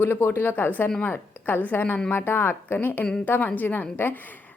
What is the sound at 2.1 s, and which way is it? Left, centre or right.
Speech, left.